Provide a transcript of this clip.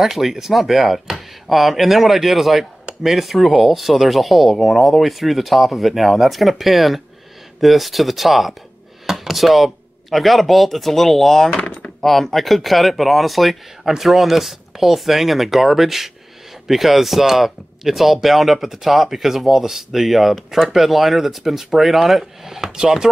Actually, it's not bad. And then what I did is I made a through hole, so there's a hole going all the way through the top of it now, and that's going to pin this to the top. So I've got a bolt that's a little long. I could cut it, but honestly, I'm throwing this whole thing in the garbage because it's all bound up at the top because of all the truck bed liner that's been sprayed on it. So I'm throwing